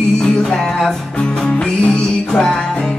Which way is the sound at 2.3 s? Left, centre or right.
Centre.